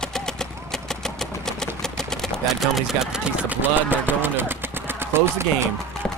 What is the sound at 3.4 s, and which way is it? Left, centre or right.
Speech, right.